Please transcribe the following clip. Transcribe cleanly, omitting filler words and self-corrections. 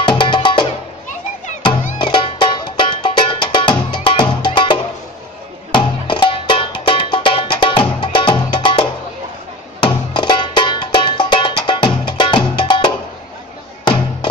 (no speech)